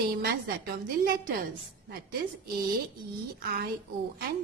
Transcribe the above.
Same as that of the letters, that is A, E, I, O and